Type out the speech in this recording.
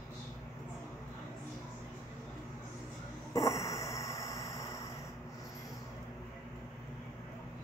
(no speech)